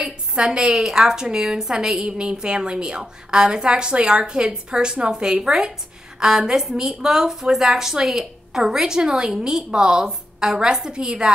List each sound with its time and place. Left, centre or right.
0.0 s a woman's voice: centre